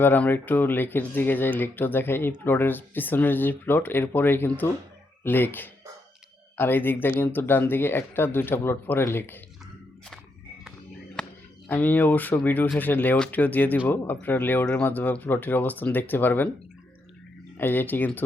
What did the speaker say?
এবার আমরা একটু লেকের দিকে যাই, লেকটা দেখাই। এই প্লটের পিছনের যে প্লট, এরপরেই কিন্তু লেক। আর এই দিক দিয়ে কিন্তু ডান দিকে একটা দুইটা প্লট পরে লেক। আমি অবশ্য ভিডিও শেষে লেআউটটিও দিয়ে দিব, আপনারা লেআউটের মাধ্যমে প্লটের অবস্থান দেখতে পারবেন। এই এটি কিন্তু।